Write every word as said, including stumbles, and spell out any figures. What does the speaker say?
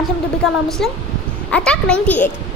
Him to become a Muslim? Attack ninety-eight.